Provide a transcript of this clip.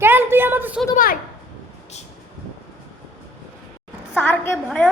কেন তুই আমাদের ছোট ভাই? স্যারকে ভয়।